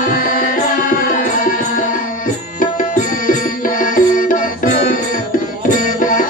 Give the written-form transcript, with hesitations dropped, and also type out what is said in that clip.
(no speech)